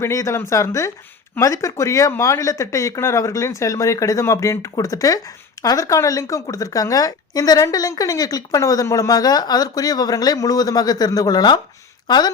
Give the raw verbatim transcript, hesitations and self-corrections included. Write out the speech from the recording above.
இணையதளம் சார்ந்து மதிப்பிற்குரிய மாநில திட்ட இயக்குனர் அவர்களின் செயல்முறை கடிதம் அப்படின்ட்டு கொடுத்துட்டு அதற்கான லிங்க்கும் கொடுத்துருக்காங்க. இந்த ரெண்டு லிங்க்கை நீங்கள் கிளிக் பண்ணுவதன் மூலமாக அதற்குரிய விவரங்களை முழுவதுமாக தெரிந்து கொள்ளலாம். அதன்.